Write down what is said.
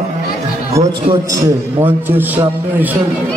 খোঁজ করছে, মঞ্চের সামনে এসে।